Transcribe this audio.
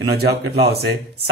એનો જવાબ કેટલો આવશે?